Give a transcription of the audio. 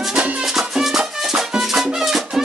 (no speech)